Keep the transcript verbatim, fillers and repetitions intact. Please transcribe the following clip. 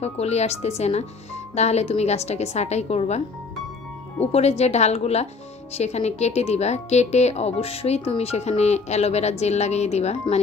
কলি আসতেছে না, তাহলে তুমি গাছটাকে ছাঁটাই করবা। উপরের যে ঢালগুলা সেখানে কেটে দিবা, কেটে অবশ্যই তুমি সেখানে aloe vera gel লাগিয়ে দিবা, মানে।